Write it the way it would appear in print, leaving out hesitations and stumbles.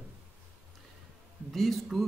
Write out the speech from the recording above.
These two